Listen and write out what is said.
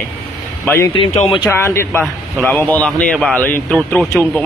បាទយើងត្រៀមចូលមកច្រើនទៀតបាទសម្រាប់បងប្អូនទាំងគ្នាបាទឥឡូវយើងត្រួសត្រាសជូនពុក។